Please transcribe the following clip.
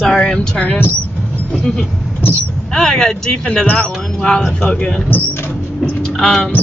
Sorry, I'm turning. Oh, I got deep into that one. Wow, that felt good.